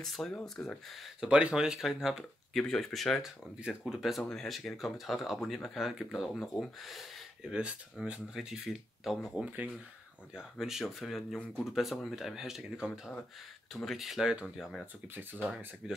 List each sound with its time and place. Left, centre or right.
0.0 s speech: centre
1.2 s speech: centre
2.5 s speech: centre
4.2 s speech: centre
7.5 s speech: centre
8.4 s speech: centre
15.1 s speech: right